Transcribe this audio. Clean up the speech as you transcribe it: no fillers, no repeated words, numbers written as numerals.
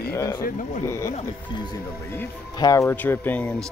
Power tripping and